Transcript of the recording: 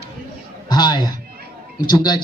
Haya, mchungaji.